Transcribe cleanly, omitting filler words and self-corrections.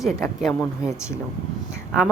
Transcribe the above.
এটা কেমন হয়েছিল।